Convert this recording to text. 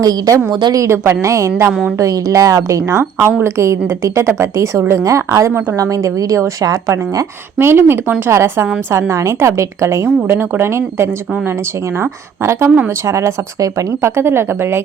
உங்ககிட்ட முதலீடு பண்ண எந்த அமௌண்ட்டும் இல்லை அப்படின்னா அவங்களுக்கு இந்த திட்டத்தை பற்றி சொல்லுங்கள். அது மட்டும் இல்லாமல் இந்த வீடியோவை ஷேர் பண்ணுங்கள். மேலும் இது போன்ற அரசாங்கம் சார்ந்த அனைத்து அப்டேட்களையும் உடனுக்குடனே தெரிஞ்சுக்கணும்னு நினச்சிங்கன்னா மறக்காமல் நம்ம சேனலை சப்ஸ்கிரைப் பண்ணி பக்கத்தில் இருக்க பெல்.